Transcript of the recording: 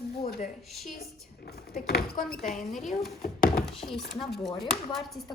Буде 6 таких контейнерів, 6 наборів. Вартість.